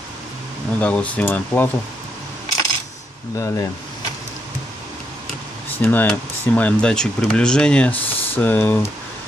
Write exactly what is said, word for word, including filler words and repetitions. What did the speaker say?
Вот так вот снимаем плату. Далее снимаем, снимаем датчик приближения с.